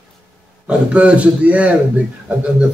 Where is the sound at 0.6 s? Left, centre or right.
Centre.